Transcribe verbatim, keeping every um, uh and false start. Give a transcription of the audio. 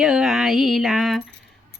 आईला.